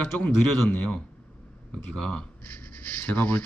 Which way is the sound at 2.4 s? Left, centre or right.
Left.